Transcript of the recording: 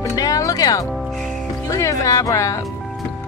And down, look out. Look at his eyebrows.